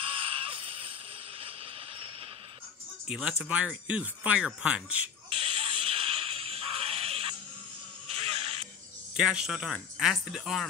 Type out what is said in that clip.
Electivire, use Fire Punch. Gastrodon, Acid Arm.